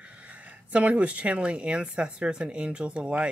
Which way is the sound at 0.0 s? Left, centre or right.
Right.